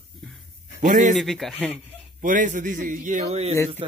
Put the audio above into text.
¿Qué significa? Por eso dice, yo voy a